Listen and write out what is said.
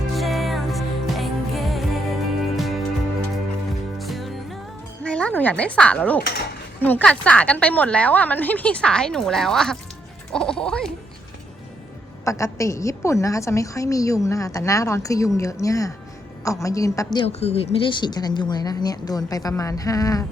Chance and get to know. ไลล่าหนูอยากได้สระแล้วลูก หนูกัดสระกันไปหมดแล้วอ่ะ มันไม่มีสระให้หนูแล้วอ่ะ โอ้ย ปกติญี่ปุ่นนะคะ จะไม่ค่อยมียุงนะคะ แต่หน้าร้อนคือยุงเยอะเนี่ย ออกมายืนแป๊บเดียวคือไม่ได้ฉีดยากันยุงเลยนะคะเนี่ยโดนไปประมาณ5